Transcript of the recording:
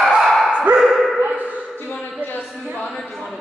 Do you want to just move on or do you want to?